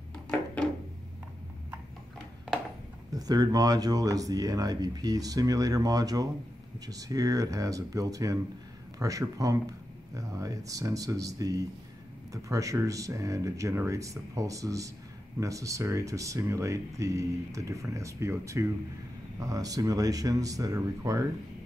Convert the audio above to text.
The third module is the NIBP simulator module, which is here. It has a built-in pressure pump. It senses the pressures and it generates the pulses necessary to simulate the different SpO2 simulations that are required.